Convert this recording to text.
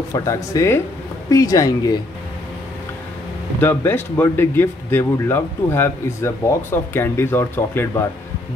फटाक से P जाएंगे। The best birthday gift they would love to have is a box of candies और chocolate bar.